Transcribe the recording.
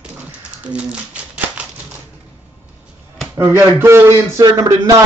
And we've got a goalie insert number to 9.